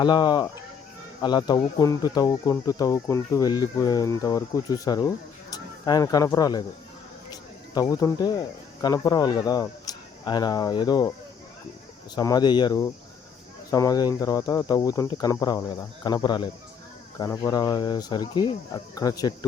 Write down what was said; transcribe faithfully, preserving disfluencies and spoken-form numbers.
అలా అలా తవ్వుకుంటూ తవ్వుకుంటూ తవ్వుకుంటూ వెళ్ళిపోయేంత వరకు చూశారు. ఆయన కనపరాలేదు. తవ్వుతుంటే కనపరావాలి కదా, ఆయన ఏదో సమాధి అయ్యారు. సమాధి అయిన తర్వాత తవ్వుతుంటే కనపరావాలి కదా, కనపరాలేదు. కనపరాయేసరికి అక్కడ చెట్టు.